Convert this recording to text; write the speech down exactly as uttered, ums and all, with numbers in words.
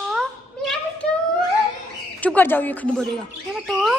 चुप कर जाओ, ये खुद बोलेगा।